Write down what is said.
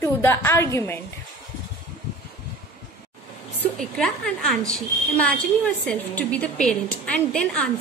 To the argument. So Ikra and Anshi, imagine yourself to be the parent and then answer.